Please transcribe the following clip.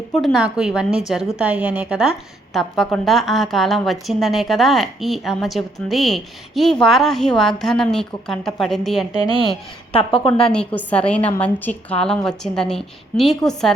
ఎప్పుడు నాకు ఇవన్నీ జరుగుతాయి అనే కదా, తప్పకుండా ఆ కాలం వచ్చిందనే కదా ఈ అమ్మ చెబుతుంది. ఈ వారాహి వాగ్దానం నీకు కంటపడింది అంటేనే తప్పకుండా నీకు సరైన మంచి కాలం వచ్చిందని, నీకు.